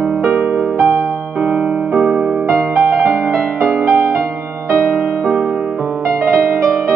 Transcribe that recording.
(no speech)